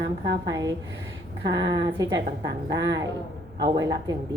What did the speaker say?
ำค่าไฟ ค่าใช้จ่ายต่างๆได้ เอาไว้รับอย่างเดียว